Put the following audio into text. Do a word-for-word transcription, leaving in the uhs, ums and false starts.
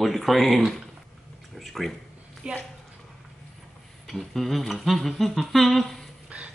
With the cream. There's the cream. Yeah.